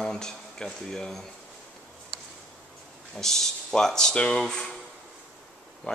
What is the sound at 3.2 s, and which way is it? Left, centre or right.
Speech, centre.